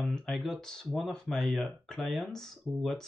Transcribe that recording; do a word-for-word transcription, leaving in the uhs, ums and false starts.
Um, I got one of my uh, clients who had